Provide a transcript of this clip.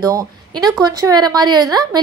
இன்னும் கொஞ்சம் வேறு மாதிரி எழுதுனா.